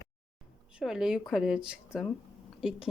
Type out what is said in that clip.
Şöyle yukarıya çıktım.